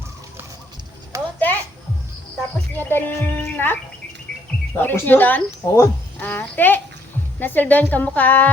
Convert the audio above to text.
O, te. Tapos niyo dun, nak? Tapos niyo dun? Oo. Te, nasweldohan kamo ka